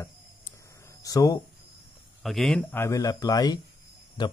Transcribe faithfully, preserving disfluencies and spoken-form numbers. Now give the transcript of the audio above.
So again I will apply the